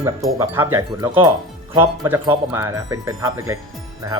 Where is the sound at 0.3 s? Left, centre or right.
Centre.